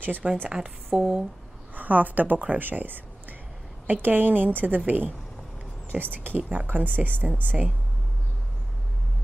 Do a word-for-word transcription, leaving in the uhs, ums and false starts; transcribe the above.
Just going to add four half double crochets again into the V, just to keep that consistency.